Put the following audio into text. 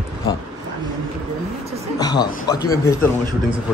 हाँ हाँ, बाकी मैं भेजता रहूँगा शूटिंग से।